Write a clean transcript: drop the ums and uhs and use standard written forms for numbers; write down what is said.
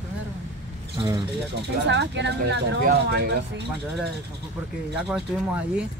Pensaba que era un ladrón o algo así. Cuando era eso, porque ya cuando estuvimos allí,